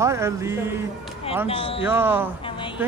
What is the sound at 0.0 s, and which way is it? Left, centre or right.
Speech, centre.